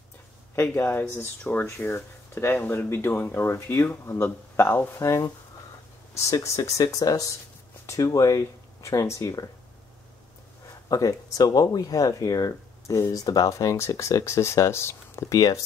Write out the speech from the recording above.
Hey guys, it's George here. Today I'm going to be doing a review on the Baofeng 666S two-way transceiver. Okay, so what we have here is the Baofeng 666S, the BF.